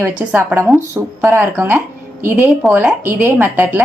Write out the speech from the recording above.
வச்சு சாப்பிடவும் சூப்பராக இருக்குங்க. இதே போல் இதே மெத்தடில்.